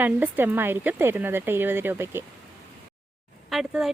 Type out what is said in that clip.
2 സ്റ്റെമ്മായിരിക്കും തരുന്നത് കേട്ടോ 20 രൂപയ്ക്ക്. അടുത്തതായിട്ട്.